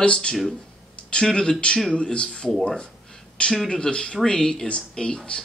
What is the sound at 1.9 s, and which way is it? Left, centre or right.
A man's voice, left.